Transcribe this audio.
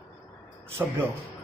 ସଭ୍ୟ।